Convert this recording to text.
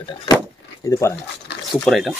இது பாருங்கள், super item.